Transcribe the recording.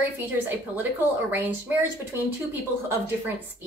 Features a political arranged marriage between two people of different species.